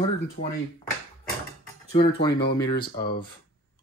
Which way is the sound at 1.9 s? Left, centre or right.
Centre.